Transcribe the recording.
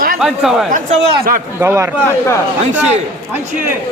55, 55. 60. गवार. 80. 80.